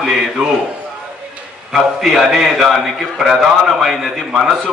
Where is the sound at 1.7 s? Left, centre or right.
Centre.